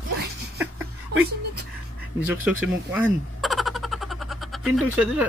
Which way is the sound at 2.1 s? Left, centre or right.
Centre.